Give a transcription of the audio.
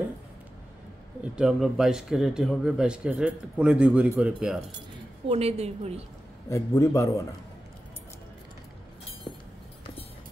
এটা আমরা 22 ক্যারেটই হবে, 22 ক্যারেট 1.75 ভরি করে পেয়ার। 1.75 ভরি, এক ভরি 12 আনা।